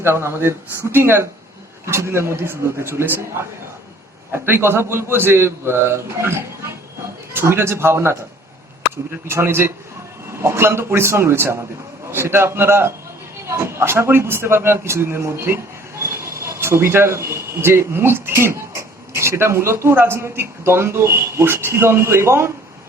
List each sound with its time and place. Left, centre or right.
0.0 s a man's voice: right
4.3 s a man's voice: right
9.2 s a man's voice: right